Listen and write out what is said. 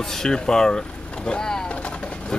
Sheep are